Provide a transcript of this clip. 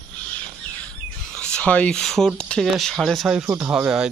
6 foot থেকে 6.5 foot হবে।